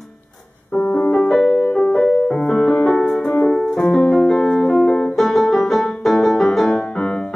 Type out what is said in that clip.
(no speech)